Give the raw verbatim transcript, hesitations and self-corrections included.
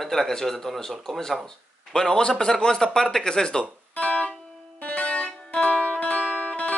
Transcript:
La canción es de tono de sol. Comenzamos. Bueno, vamos a empezar con esta parte que es esto.